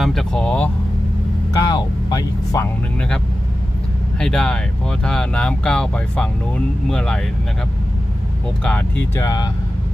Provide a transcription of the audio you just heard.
ามจะขอ ก้าวไปอีกฝั่งหนึ่งนะครับ ให้ได้ เพราะถ้าน้ำก้าวไปฝั่งนู้นเมื่อไหร่นะครับ โอกาสที่จะ